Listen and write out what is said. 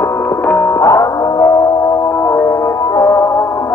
I'm a long way from.